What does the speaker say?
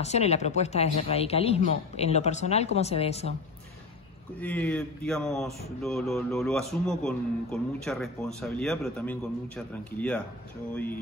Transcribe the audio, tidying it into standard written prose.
Y la propuesta es de radicalismo. En lo personal, ¿cómo se ve eso? Digamos, lo asumo con mucha responsabilidad, pero también con mucha tranquilidad. Yo hoy